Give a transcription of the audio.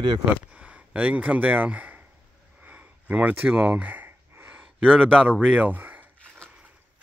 Video clip. Now you can come down. You don't want it too long. You're at about a reel.